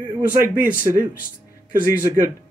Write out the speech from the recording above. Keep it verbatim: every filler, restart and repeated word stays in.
It was like being seduced, 'cause he's a good,